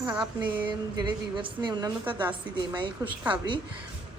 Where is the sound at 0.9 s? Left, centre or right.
Centre.